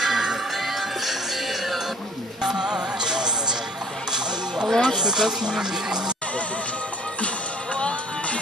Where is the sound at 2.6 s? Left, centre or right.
Right.